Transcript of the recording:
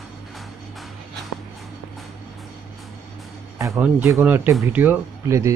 এখন যে কোনো একটা ভিডিও প্লে।